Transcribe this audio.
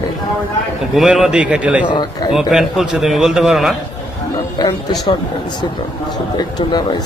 ঘুমের মধ্যেই কেটে লাগছে। তোমার প্যান্ট খুলছে, তুমি বলতে পারো না? না, প্যান্ট তো শর্ট প্যান্ট ছিল, শুধু একটু নামাইছে।